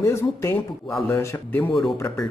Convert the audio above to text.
Mesmo tempo, a lancha demorou para